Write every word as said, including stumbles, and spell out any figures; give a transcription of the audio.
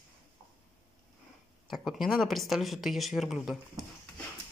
Так вот, не надо представлять, что ты ешь верблюда.